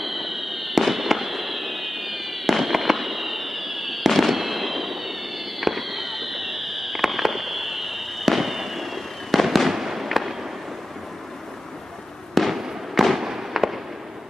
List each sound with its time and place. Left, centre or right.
0.0 s fireworks: centre
12.4 s fireworks: centre
13.2 s fireworks: centre